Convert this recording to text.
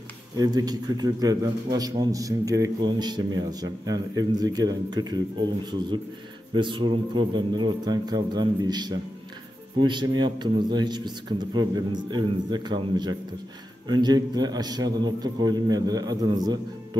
Evdeki kötülüklerden ulaşmanız için gerekli olan işlemi yazacağım. Yani evinize gelen kötülük, olumsuzluk ve sorun problemleri ortadan kaldıran bir işlem. Bu işlemi yaptığımızda hiçbir sıkıntı probleminiz evinizde kalmayacaktır. Öncelikle aşağıda nokta koyduğum yerlere adınızı,